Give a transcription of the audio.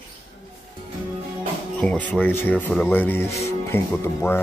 Puma Suedes here for the ladies. Pink with the brown.